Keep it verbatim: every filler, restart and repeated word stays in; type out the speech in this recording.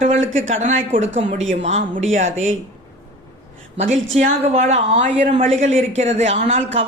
மற்றவர்களுக்கு கடனாய் கொடுக்க முடியுமா? முடியாதே. மகிழ்ச்சியாக வாழ ஆயிரம் வழிகள் இருக்கிறது. ஆனால்.